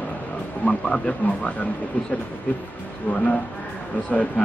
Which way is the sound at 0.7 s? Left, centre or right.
Centre.